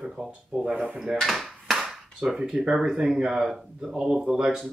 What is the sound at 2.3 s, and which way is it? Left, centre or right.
Speech, centre.